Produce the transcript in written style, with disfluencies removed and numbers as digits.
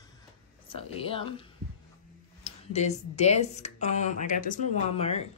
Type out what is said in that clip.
So yeah, this desk, I got this from Walmart.